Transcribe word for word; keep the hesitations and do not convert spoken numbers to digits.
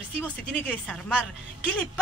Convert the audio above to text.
Se tiene que desarmar. ¿Qué le pasa?